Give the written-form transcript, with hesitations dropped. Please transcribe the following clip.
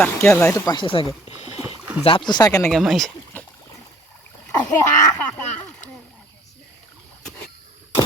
কেলা এইটো পাইছে চাগে। জাপটো চা কেনেকে মাৰিছে।